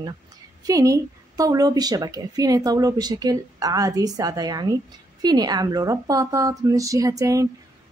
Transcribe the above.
فيني طوله بشبكة، فيني طوله بشكل عادي سادة، يعني فيني أعمله رباطات من الجهتين.